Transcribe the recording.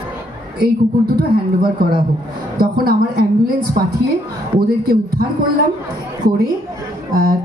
এই কুকুর দুটো হ্যান্ডওভার করা হোক। তখন আমার অ্যাম্বুলেন্স পাঠিয়ে ওদেরকে উদ্ধার করলাম, করে।